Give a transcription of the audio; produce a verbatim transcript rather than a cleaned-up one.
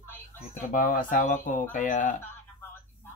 May trabaho asawa ko kaya.